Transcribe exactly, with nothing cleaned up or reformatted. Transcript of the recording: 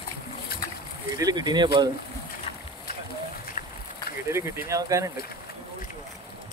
വീട്ടിൽ കിട്ടീനെ, വീട്ടിൽ കിട്ടീനെ നോക്കാനുണ്ട്.